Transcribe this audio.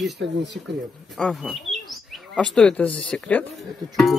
Есть один секрет. Ага. А что это за секрет? Это чудо.